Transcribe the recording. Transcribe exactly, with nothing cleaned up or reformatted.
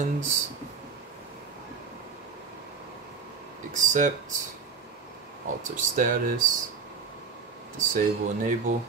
Accept, alter status, disable, enable.